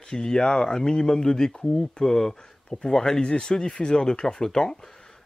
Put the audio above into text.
Qu'il y a un minimum de découpe pour pouvoir réaliser ce diffuseur de chlore flottant.